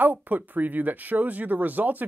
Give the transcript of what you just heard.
output preview that shows you the results of